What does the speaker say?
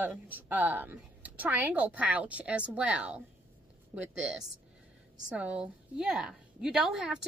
triangle pouch as well with this. So yeah, you don't have to.